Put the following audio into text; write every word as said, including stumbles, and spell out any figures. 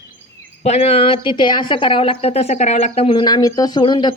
पण अं, तिथे असं करावं लागतं, तसं करावं लागतं, म्हणून आम्ही तो सोडून देतो.